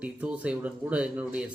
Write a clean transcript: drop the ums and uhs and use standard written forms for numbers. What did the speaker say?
தோசையுடன் கூட எங்களுடைய.